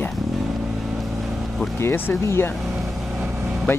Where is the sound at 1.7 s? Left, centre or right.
Left.